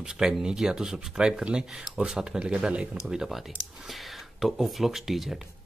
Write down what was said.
Subscribe नहीं किया तो सब्सक्राइब कर लें और साथ में लगे बेल आइकन को भी दबा दें। तो ओफ्लॉक्स TZ।